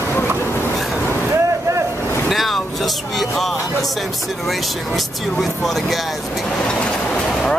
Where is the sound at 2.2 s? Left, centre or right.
Centre.